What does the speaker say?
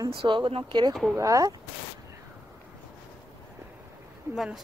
Suo no quiere jugar. Bueno,